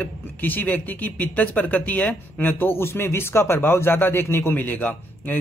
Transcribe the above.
किसी व्यक्ति की पित्तज प्रकृति है तो उसमें विष का प्रभाव ज्यादा देखने को मिलेगा।